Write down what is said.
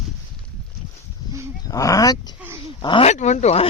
આઠ આઠ મંટુ.